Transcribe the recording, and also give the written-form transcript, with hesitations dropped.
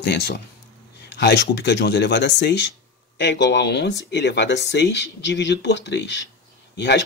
Potência, ó. Raiz cúbica de 11 elevado a 6 é igual a 11 elevado a 6 dividido por 3. E raiz